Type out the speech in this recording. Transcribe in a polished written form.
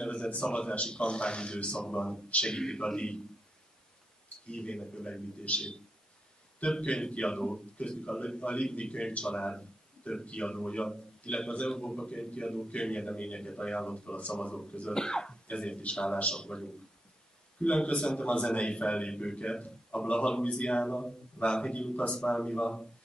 Úgynevezett szavazási kampányidőszakban segítik a díj hírének övelítését. Több könyvkiadó, köztük a Libri könyvcsalád több kiadója, illetve az Európa Könyvkiadó könyvnyereményeket ajánlott fel a szavazók között, ezért is hálásak vagyunk. Külön köszöntöm a zenei fellépőket, a Blaha Louisiana, Várhegyi Lukasz Pálmira,